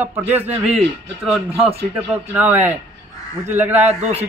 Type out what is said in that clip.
प्रदेश में भी मित्रों 9 सीटों पर उपचुनाव है। मुझे लग रहा है 2 सीट।